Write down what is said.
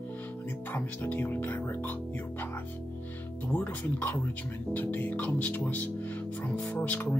And he promised that he will direct your path. The word of encouragement today comes to us from 1 Corinthians.